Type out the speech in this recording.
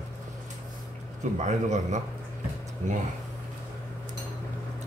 좀 많이 들어갔나? 우와.